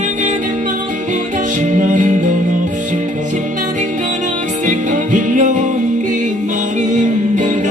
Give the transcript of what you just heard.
사랑하는 마음보다 신나는 건 없을 것. 신나는 건 없을 것. 밀려오는 그 마음보다.